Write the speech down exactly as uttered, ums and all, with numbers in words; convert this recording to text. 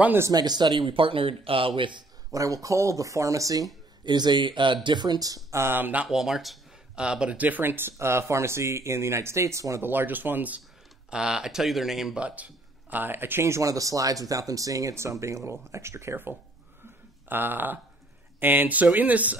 Run this mega study, we partnered uh, with what I will call the pharmacy. It is a uh, different, um, not Walmart, uh, but a different uh, pharmacy in the United States, one of the largest ones. Uh, I tell you their name, but I, I changed one of the slides without them seeing it, so I'm being a little extra careful. Uh, and so in this